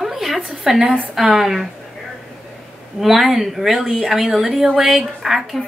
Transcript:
I only had to finesse one, really. I mean, the Lydia wig, I can